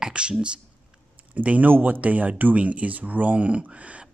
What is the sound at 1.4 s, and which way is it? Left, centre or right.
Speech, right.